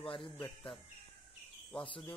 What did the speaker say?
वारीत भेटतात. वासुदेव.